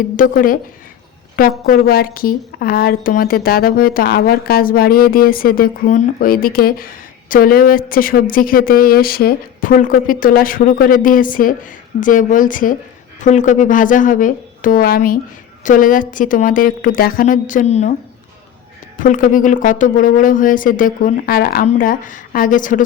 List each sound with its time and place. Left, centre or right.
0.2 s a woman's voice: left
18.9 s a woman's voice: left